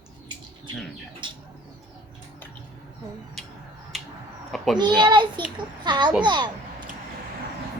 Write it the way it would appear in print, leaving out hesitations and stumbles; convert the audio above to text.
เอาปน มีอะไรสีขาวๆด้วย